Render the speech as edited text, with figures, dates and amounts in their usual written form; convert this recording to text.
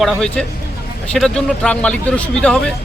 করা হয়েছে। সেটার জন্য ট্রাক মালিকদেরও সুবিধা হবে।